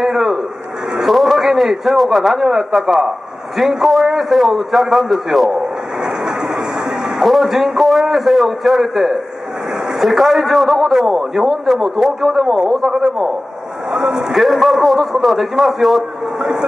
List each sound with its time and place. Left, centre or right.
0.1 s a man's voice: centre
6.0 s vehicle: centre
7.2 s a man's voice: centre
7.8 s a man's voice: centre
11.1 s a man's voice: centre
11.6 s a man's voice: centre